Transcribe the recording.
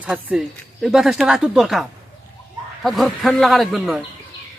ছাড়ছে, এই বাতাসটা রাতুর দরকার। তার ঘর ফ্যান লাগা রাখবেন নয়।